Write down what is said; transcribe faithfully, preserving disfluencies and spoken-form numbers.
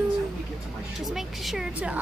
Just make sure to